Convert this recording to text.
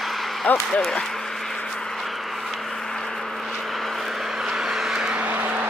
Oh, there we are.